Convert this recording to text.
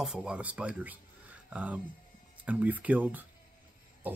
Awful lot of spiders. And we've killed a